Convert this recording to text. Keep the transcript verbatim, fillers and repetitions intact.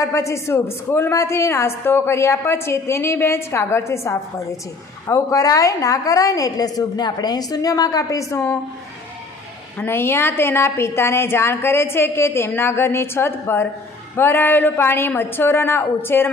પછી શુભ સ્કૂલમાંથી નાસ્તો કર્યા પછી તેની બેન્ચ કાગળથી સાફ કરે છે. આવું કરાય? ના કરાય ને? એટલે શુભને આપણે અહીં શૂન્ય માર્ક આપીશું. અને અહીંયા તેના પિતાને જાણ કરે છે કે તેમના ઘરની છત પર ભરાયેલું પાણી મચ્છરોના ઉછેર.